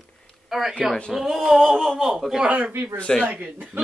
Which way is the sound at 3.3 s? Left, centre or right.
Right.